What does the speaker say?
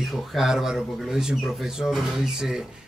Dijo Harvard, o porque lo dice un profesor, o lo dice